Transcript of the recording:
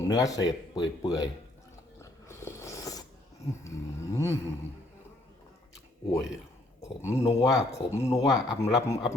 เนื้อเศษเปื่อยๆ โอ้ยขมนัวขมนัวอำลำอำ